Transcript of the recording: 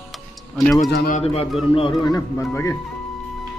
अनि अब जाँदा जाँदै बात गरौँ ल अरू होइन, बात बाँकी।